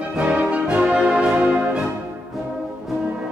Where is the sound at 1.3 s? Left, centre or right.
Centre.